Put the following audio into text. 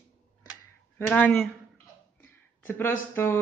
Верані, це просто.